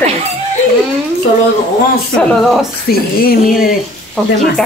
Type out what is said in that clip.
Solo dos. Solo dos. Sí, mire. Poquita.